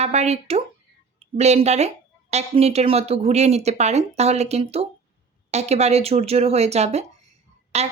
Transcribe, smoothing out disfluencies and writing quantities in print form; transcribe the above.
আবার একটু ব্লেন্ডারে 1 মিনিটের মতো ঘুরিয়ে নিতে পারেন, তাহলে কিন্তু একেবারে ঝুরঝুরে হয়ে যাবে।